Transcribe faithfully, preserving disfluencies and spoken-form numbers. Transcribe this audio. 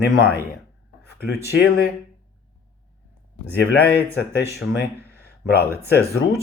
Немає. Включили, з'являється те, що ми брали. Це зручно.